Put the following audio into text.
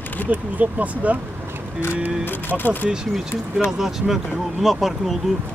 Buradaki uzatması da makas değişimi için biraz daha çimento, o Luna Park'ın olduğu.